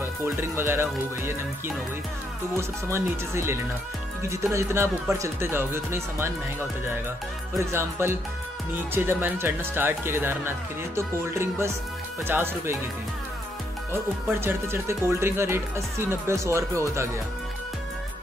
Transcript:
Cold drink वगैरह हो गई या नमकीन हो गई, तो वो सब सामान नीचे से ले लेना, क्योंकि जितना जितना आप ऊपर चलते जाओगे उतना ही सामान महंगा होता जाएगा। फॉर एग्जाम्पल, नीचे जब मैंने चढ़ना स्टार्ट किया केदारनाथ के लिए तो कोल्ड ड्रिंक बस 50 रुपये की थी, और ऊपर चढ़ते चढ़ते कोल्ड ड्रिंक का रेट 80, 90, 100 रुपये होता गया।